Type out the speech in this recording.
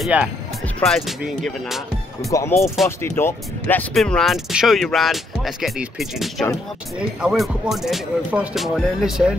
Yeah, there's prizes being given out. We've got them all frosted up. Let's spin round, show you round. Let's get these pigeons, John. I woke up one day and it was frosty morning. Listen,